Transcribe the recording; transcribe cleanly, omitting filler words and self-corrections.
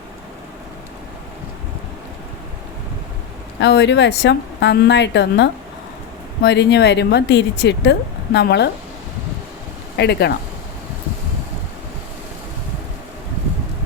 ആ ഒരു വശം നന്നായിട്ടൊന്ന് മൊരിഞ്ഞ് വരുമ്പം തിരിച്ചിട്ട് നമ്മൾ എടുക്കണം.